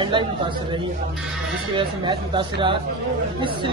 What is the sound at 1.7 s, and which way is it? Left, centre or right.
A woman's voice, centre.